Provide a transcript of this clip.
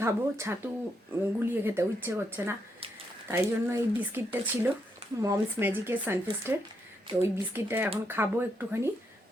খাবো, ছাতু গুলিয়ে খেতেও ইচ্ছে করছে না, তাই জন্য এই বিস্কিটটা ছিল মমস ম্যাজিকের সানফিস্টের, তো ওই বিস্কিটটা এখন খাবো একটুখানি।